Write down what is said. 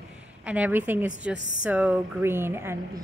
And everything is just so green and